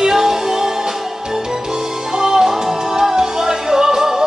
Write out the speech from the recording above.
여보 고마워요.